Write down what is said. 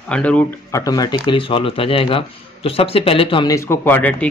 Under root automatically solve होता जाएगा। तो सबसे पहले तो हमने इसको क्वाड्रेटिक